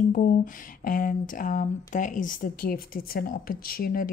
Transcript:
Single, and that is the gift. It's an opportunity.